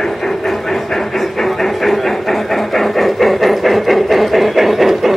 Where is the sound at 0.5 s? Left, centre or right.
Centre.